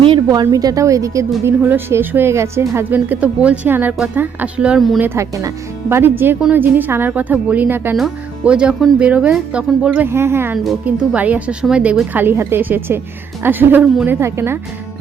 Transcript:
মেয়ের বর্মিটাটাও এদিকে দুদিন হলো শেষ হয়ে গেছে। হাজব্যান্ডকে তো বলছি আনার কথা, আসলে ওর মনে থাকে না। বাড়ির যে কোনো জিনিস আনার কথা বলি না কেন, ও যখন বেরোবে তখন বলবে হ্যাঁ হ্যাঁ আনবো, কিন্তু বাড়ি আসার সময় দেখবে খালি হাতে এসেছে। আসলে ওর মনে থাকে না।